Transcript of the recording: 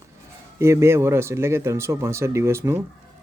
એ 2 વર્ષ એટલે કે 365 દિવસનું.